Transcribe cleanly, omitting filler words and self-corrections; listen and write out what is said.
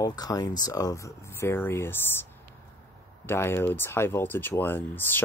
All kinds of various diodes, high voltage ones,